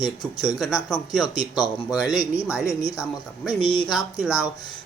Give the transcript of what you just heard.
เหตุฉุกเฉินกับนักท่องเที่ยวติดต่อหมายเลขนี้หมายเลขนี้ตามมาไม่มีครับที่เรา